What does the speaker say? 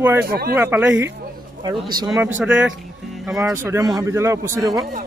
গহপুৰ পালেহি আৰু কিছু সময়ৰ পিছতে আমাৰ চৰদুৱাৰ মহাবিদ্যালয় উপস্থিত হ'ব।